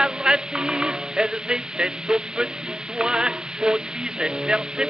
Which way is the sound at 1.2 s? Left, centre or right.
Right.